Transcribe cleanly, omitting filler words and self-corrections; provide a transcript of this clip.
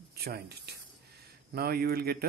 Join it. Now you will get a